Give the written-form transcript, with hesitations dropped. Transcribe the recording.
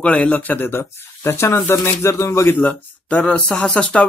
हे लक्षात येतं. त्याच्यानंतर नेक्स्ट जर तुम्ही बघितलं तर 66.